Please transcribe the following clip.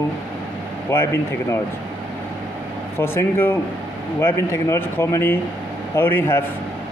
Webbing technology. For single webbing technology, commonly only have